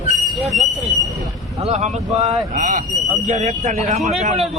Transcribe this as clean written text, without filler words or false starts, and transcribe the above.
હાલો હામદભાઈ, 1141 Rama.